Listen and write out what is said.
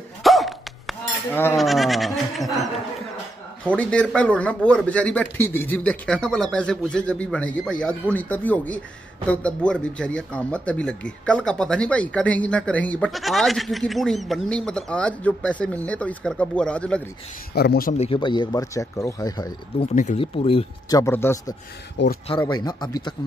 हाँ। थोड़ी देर पहले ना बुआ बेचारी बैठी थी, जिब देखा ना भला पैसे पूसे जब भी बनेगी भाई, आज बोनी तभी होगी। तो तब बुआ भी बेचारी काम में तभी लग गई। कल का पता नहीं भाई करेंगी ना करेंगी, बट आज क्योंकि बोनी बननी, मतलब आज जो पैसे मिलने तो इस कर का बुआ आज लग रही। और मौसम देखियो भाई, एक बार चेक करो, हाय हाय धूप निकल रही पूरी जबरदस्त। और थारा भाई ना अभी तक।